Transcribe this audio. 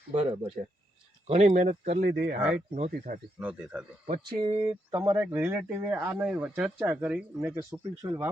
બરાબર છે. ઘણી મહેનત કરી લીધી, હાઈટ નહોતી થતી. નહોતી થતી. પછી તમારા એક રિલેટિવે આની ચર્ચા કરી ને કે સુપીક સોઇલ.